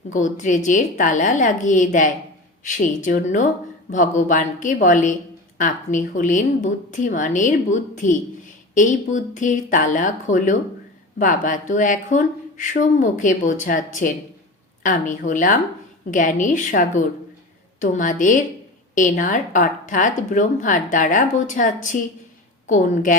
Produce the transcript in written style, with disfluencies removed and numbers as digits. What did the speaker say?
গোদরেজের তালা লাগিয়ে দেয়। সেই জন্য ভগবানকে বলে, আপনি হলেন বুদ্ধিমানের বুদ্ধি, এই বুদ্ধির তালা খোলো। বাবা তো এখন সম্মুখে বোঝাচ্ছেন, আমি হলাম জ্ঞানের সাগর, তোমাদের এনার অর্থাৎ ব্রহ্মার দ্বারা বোঝাচ্ছি। কোন জ্ঞান?